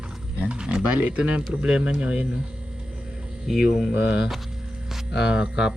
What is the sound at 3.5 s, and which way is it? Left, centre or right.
Speech, centre.